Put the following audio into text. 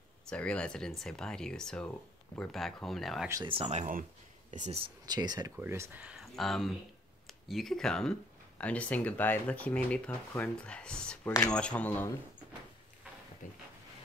So I realized I didn't say bye to you, so we're back home now. Actually, it's not my home. This is Chase headquarters. You could come. I'm just saying goodbye. Look, he made me popcorn. Bless. We're gonna watch Home Alone. Okay.